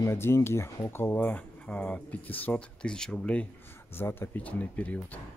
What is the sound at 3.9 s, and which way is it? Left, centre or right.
Speech, left.